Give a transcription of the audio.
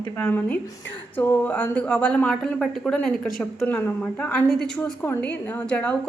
Ma'am అని. So వాళ్ళ మాటలను బట్టి కూడా నేను ఇక్కడ చెప్తున్నాను అనమాట. అండ్ ఇది చూసుకోండి, జడావు.